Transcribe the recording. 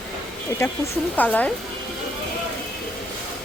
এটা কুসুম কালার।